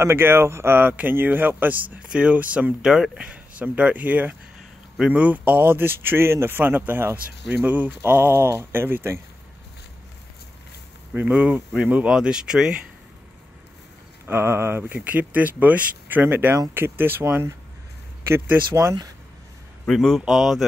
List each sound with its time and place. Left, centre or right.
0.0 s speech: right
2.8 s speech: centre; by 9.2 s right
11.1 s speech: centre
14.2 s speech: right
19.9 s speech: centre